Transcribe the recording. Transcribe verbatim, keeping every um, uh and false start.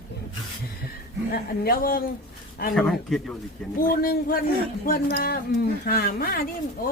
อันเดียวเบิ่งอัน กำลังคิดอยู่สิเขียน ผู้หนึ่งเพิ่นเพิ่นว่าอืมหามาที่โอ้